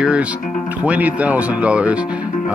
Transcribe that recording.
Here's $20,000.